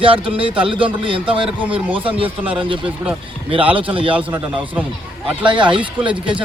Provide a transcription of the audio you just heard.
విద్యార్థుల్ని, తల్లిదండ్రులు ఎంతవరకు మీరు మోసం చేస్తున్నారని చెప్పేసి కూడా మీరు ఆలోచన చేయాల్సినటువంటి అవసరం ఉంది. అట్లాగే high school education.